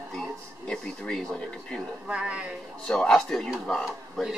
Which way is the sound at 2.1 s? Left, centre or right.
Centre.